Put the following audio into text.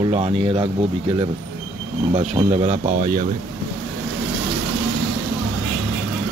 বললো আনিয়ে রাখবো, বিকেলে বা সন্ধ্যাবেলা পাওয়া যাবে।